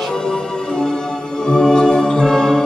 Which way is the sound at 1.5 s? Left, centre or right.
Centre.